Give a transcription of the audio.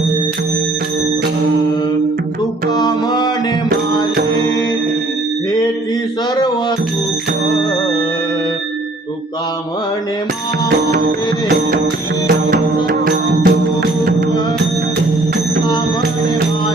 तुका म्हणे माझे हेची सर्व सुख, तुका म्हणे माझे सर्व सुख, तुका म्हणे.